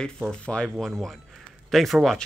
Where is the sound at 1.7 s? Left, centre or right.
Centre.